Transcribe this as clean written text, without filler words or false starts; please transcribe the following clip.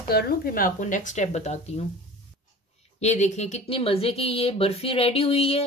कर लूँ, फिर मैं आपको नेक्स्ट स्टेप बताती हूँ। ये देखें कितनी मज़े की ये बर्फ़ी रेडी हुई है।